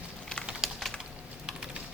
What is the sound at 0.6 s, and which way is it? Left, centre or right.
Typing, centre.